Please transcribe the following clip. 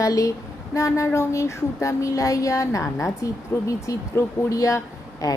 নানা রঙের সুতা মিলাইয়া নানা চিত্র বিচিত্র করিয়া।